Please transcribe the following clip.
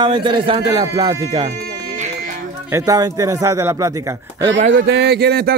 Estaba interesante la plática. Estaba interesante la plática. Pero parece que ustedes quieren estar.